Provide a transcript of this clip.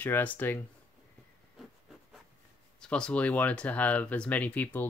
Interesting. It's possible he wanted to have as many people